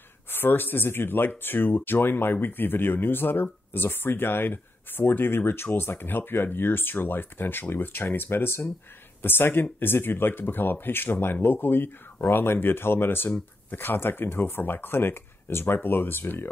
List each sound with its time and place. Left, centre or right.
0.3 s speech: left